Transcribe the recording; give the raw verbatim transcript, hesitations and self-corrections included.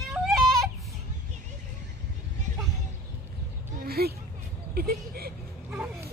It.